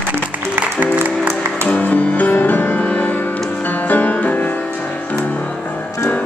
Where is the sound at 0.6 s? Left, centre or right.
Right.